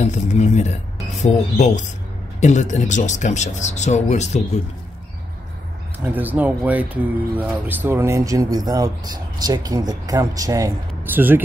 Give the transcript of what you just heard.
Of the millimeter for both inlet and exhaust camshafts, so we're still good. And there's no way to restore an engine without checking the cam chain. Suzuki.